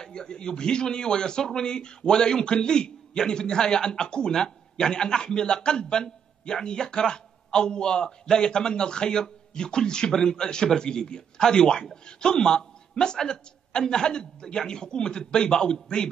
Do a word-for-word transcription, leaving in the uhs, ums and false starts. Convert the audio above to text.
يبهجني ويسرني، ولا يمكن لي يعني في النهاية أن أكون يعني أن أحمل قلبا يعني يكره أو لا يتمنى الخير لكل شبر شبر في ليبيا. هذه واحدة. ثم مسألة أن هل يعني حكومة الدبيبة أو الدبيبة.